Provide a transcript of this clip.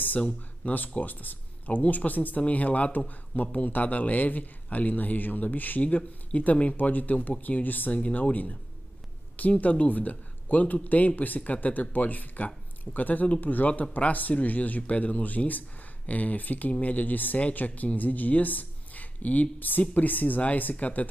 Nas costas. Alguns pacientes também relatam uma pontada leve ali na região da bexiga e também pode ter um pouquinho de sangue na urina. Quinta dúvida: quanto tempo esse catéter pode ficar? O catéter duplo J para cirurgias de pedra nos rins fica em média de 7 a 15 dias e, se precisar, esse catéter